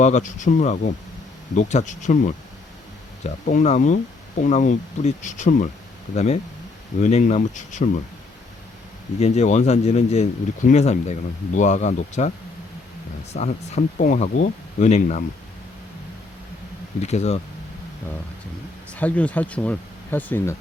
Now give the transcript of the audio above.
무화과 추출물하고 녹차 추출물, 자, 뽕나무 뿌리 추출물, 그 다음에 은행나무 추출물. 이게 이제 원산지는 이제 우리 국내산입니다. 이거는 무화과, 녹차, 산뽕하고 은행나무. 이렇게 해서 좀 살균 살충을 할 수 있는.